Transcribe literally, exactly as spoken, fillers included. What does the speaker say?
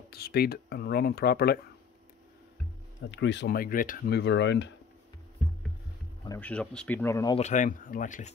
Up to speed and running properly, that grease will migrate and move around. Whenever she's up to speed and running all the time, it'll actually